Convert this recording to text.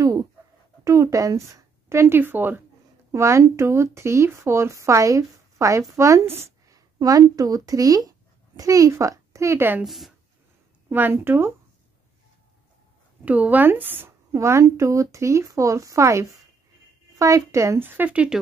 2, 2 tens, 24. 1 2 3 4 5, 5 ones, 1 2 3, 3 5, 3 tens, 1 2, 2 ones, 1 2 3 4 5, 5 tens, 52.